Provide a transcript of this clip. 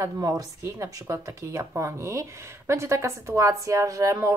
Nadmorskich, na przykład takiej Japonii, będzie taka sytuacja, że